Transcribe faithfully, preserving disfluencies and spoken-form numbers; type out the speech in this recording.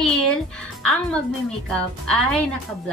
Ang magme-makeup ay naka-black.